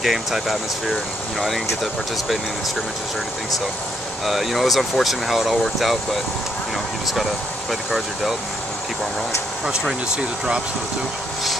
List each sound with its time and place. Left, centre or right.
0.0 s speech: centre
4.3 s speech: centre
7.9 s speech: centre
9.7 s speech: centre